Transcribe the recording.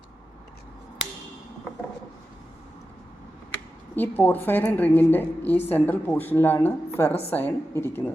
ഈ പോർഫൈറിൻ റിങ്ങിന്റെ ഈ സെൻട്രൽ പോർഷനിലാണ് ഫെറസ് അയൺ ഇരിക്കുന്നത്.